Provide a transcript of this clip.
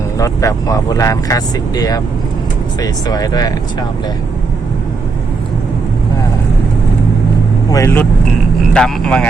รถแบบหัวโบราณคลาสสิกดีครับ สีสวยด้วยชอบเลย วัยรุ่นดำว่างั้น.